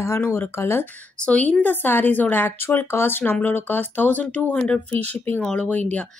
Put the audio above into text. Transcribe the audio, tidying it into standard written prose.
அழகான ஒரு colour. So இந்த சாரீஸோட ஆக்சுவல் காஸ்ட், நம்மளோட cost 1200, free shipping all over India.